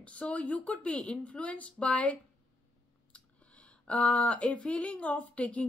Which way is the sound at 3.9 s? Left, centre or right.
Left.